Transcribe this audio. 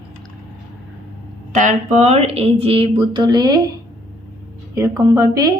তারপর এই যে বোতলে এরকমভাবে।